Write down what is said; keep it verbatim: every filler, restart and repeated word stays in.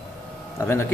Tá vendo aqui?